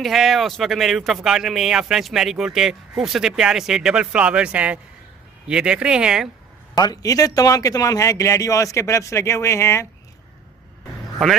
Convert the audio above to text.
है। उस वक्त मेरे रूफटॉप गार्डन में आप फ्रेंच मैरीगोल्ड के खूबसूरत प्यारे से डबल फ्लावर्स हैं, ये देख रहे हैं। और इधर तमाम के तमाम हैं ग्लैडियोलस के बल्ब्स लगे हुए हैं। और मेरे।